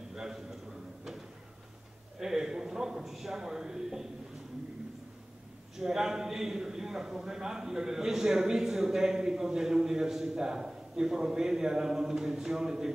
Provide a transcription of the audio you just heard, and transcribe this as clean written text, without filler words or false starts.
Diversi naturalmente, e purtroppo ci siamo Cioè, dentro in una problematica della... Il servizio tecnico dell'università che provvede alla manutenzione degli